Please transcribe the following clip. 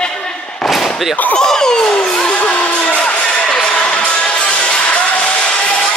Video.